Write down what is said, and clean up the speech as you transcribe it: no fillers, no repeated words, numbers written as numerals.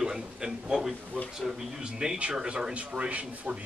And what we use nature as our inspiration for